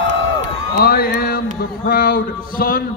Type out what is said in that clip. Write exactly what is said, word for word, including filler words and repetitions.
I am the proud son.